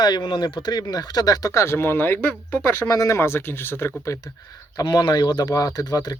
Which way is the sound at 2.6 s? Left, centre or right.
Left.